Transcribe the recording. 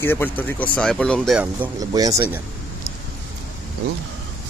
De Puerto Rico sabe por dónde ando. Les voy a enseñar.